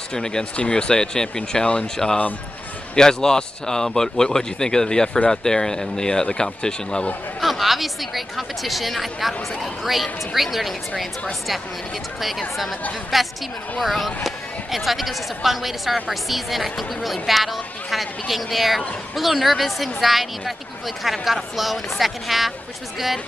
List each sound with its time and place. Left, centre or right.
0.1 s speech: centre
7.3 s speech: centre
12.2 s speech: centre